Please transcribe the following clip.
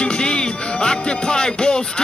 You need. Occupy Wall Street.